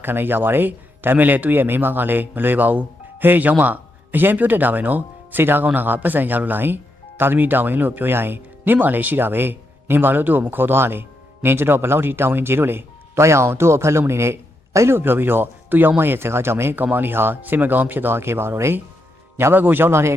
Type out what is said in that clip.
ခံလိုက်ရပါတယ်။ဒါမဲ့လည်းသူ့ရဲ့မိန်းမကလည်းမလွယ်ပါဘူး။ဟေးရောက်မအရင်ပြောတတ်တာပဲနော်။စိတ်ထားကောင်းတာကပတ်စံရလို့လားရင်သားသမီးတာဝန်လို့ပြောရရင်နင့်မှလည်းရှိတာပဲ။နင်ဘာလို့သူ့ကိုမခေါ်သွားရလဲ။နင်ကြတော့ဘလောက်ထိတာဝန်ကျေလို့လဲ။သွားရအောင်သူ့ကိုအဖက်လုံးမနေနဲ့။အဲ့လိုပြောပြီးတော့သူ့ရောက်မရဲ့စကားကြောင့်ပဲကောင်မလေးဟာစိတ်မကောင်းဖြစ်သွားခဲ့ပါတော့တယ်။ညဘက်ကိုရောက်လာတဲ့